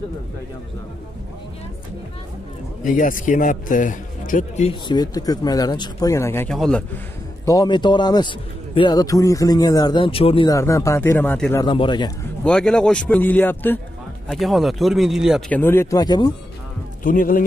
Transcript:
Egasi kelmabdi. Cho'tki svetda ko'kmaylardan chiqib qolgan ekan akaxonlar. Davom etaveramiz. Bu yerda tuning qilinganlardan, chornilardan, pantera manterlardan bor ekan. Bu akalar qo'shib deyilyapti. Akaxonlar 4000 deyilyapti ekan. 07 aka bu? Tuning qilingan.